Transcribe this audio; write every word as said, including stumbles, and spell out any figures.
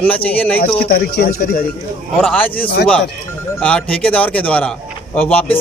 करना चाहिए, नहीं तो तारीख चेंज करी। और आज सुबह ठेकेदार के द्वारा वापस।